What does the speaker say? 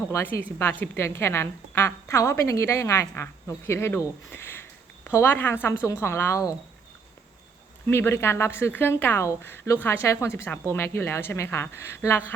640 บาท 10 เดือนแค่นั้นอะถามว่าเป็นอย่างนี้ได้ยังไงอะหนูคิดให้ดู เพราะว่าทางซัมซุงของเรา มีบริการรับซื้อเครื่องเก่า ลูกค้าใช้iPhone 13 Pro Max อยู่แล้วใช่ไหมคะ ราคา